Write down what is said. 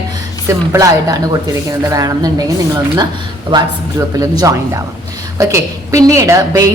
സിമ്പിളായിട്ടാണ് കൊടുത്തിരിക്കുന്നത്. വേണമെന്നുണ്ടെങ്കിൽ നിങ്ങളൊന്ന് വാട്സപ്പ് ഗ്രൂപ്പിലൊന്ന് ജോയിൻ ആവാം. ഓക്കെ, പിന്നീട്.